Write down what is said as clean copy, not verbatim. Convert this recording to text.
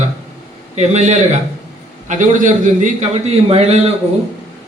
ఎమ్మెల్యేలుగా అది కూడా జరుగుతుంది. కాబట్టి ఈ మహిళలకు.